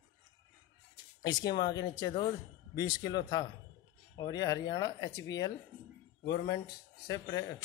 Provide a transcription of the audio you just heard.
इसकी माँ के नीचे दूध 20 किलो था और ये हरियाणा HBL government से।